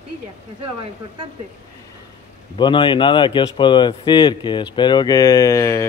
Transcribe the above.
Eso es lo más importante. Bueno, y nada, ¿qué os puedo decir? Que espero que